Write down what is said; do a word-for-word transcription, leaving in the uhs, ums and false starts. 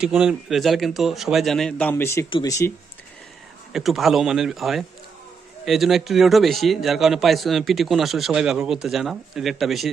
পিটিকনের result কিন্তু সবাই জানে, দাম বেশি, একটু বেশি, একটু ভালো মানের হয়, এই জন্য একটু রেটও বেশি, যার কারণে পাইস পিটিকোন আসলে সবাই ব্যবহার করতে চায় না, রেটটা বেশি।